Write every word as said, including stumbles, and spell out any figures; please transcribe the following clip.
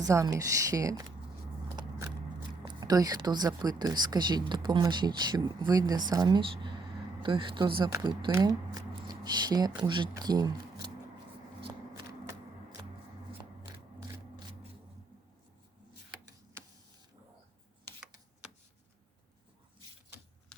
Заміж ще той, хто запитує, скажіть, допоможіть, чи вийде заміж той, хто запитує, ще у житті.